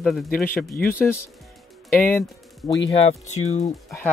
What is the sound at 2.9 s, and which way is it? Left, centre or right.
Speech, left.